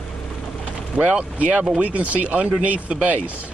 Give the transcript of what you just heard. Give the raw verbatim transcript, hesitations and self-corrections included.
Well, yeah, but we can see underneath the base.